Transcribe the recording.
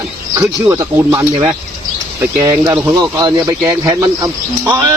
ขึ้นชื่อว่าตระกูลมันใช่ไหม ไปแกงได้บางคนก็เอาเนี่ยไปแกงแทนมันอ๋อ